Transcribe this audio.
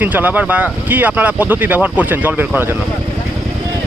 চালাবার বা কি আপনারা পদ্ধতি ব্যবহার করছেন জল বের করার জন্য?